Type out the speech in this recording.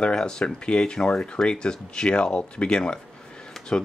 Has a certain pH in order to create this gel to begin with. So.